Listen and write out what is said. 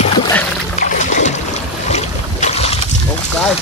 Ok.